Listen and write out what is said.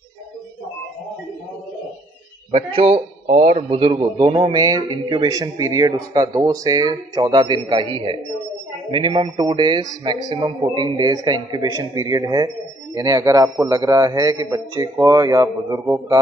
बच्चों और बुजुर्गों दोनों में इंक्यूबेशन पीरियड उसका 2 से 14 दिन का ही है। Minimum 2 days, maximum 14 days का इंक्यूबेशन पीरियड है। यानी अगर आपको लग रहा है कि बच्चे को या बुजुर्गों का।